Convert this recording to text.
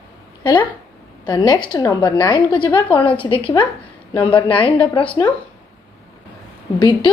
ହେଲା। ତ next number 9କୁ ଯିବା, କ'ଣ ଅଛି ଦେଖିବା। ନମ୍ବର 9ର ପ୍ରଶ୍ନ, ବିଦ୍ୟୁତ।